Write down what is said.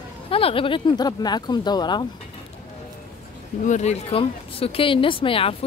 أنا غير بغيت نضرب معكم دوره نوري لكم، parce que كاين ناس ما يعرفوش.